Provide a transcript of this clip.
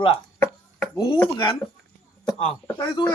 ล่ะ บ่ฮู้เหมือนกั๋น อ้าว ใส่สู้